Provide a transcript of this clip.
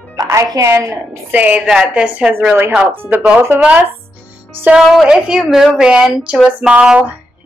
I can say that this has really helped the both of us. So if you move into a small